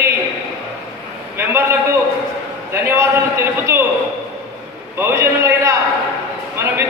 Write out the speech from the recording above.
మెంబర్లకు ధన్యవాదాలు తెలుపుతూ, బహుజనులైన మన.